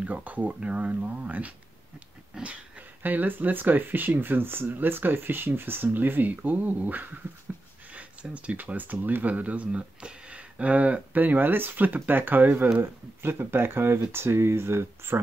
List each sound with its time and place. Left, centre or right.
0.0 s speech: right
3.0 s speech: right
13.2 s speech: right